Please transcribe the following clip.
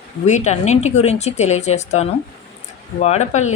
వీటన్నింటి గురించి తెలియజేస్తాను. వాడపల్లి.